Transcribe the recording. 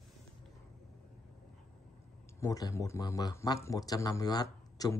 101mm, max 150W, trung.